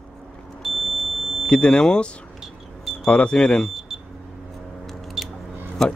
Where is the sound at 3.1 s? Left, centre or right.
Left.